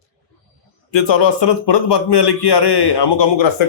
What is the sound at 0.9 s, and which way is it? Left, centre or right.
A man's voice, left.